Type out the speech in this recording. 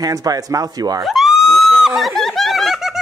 Hands by its mouth you are.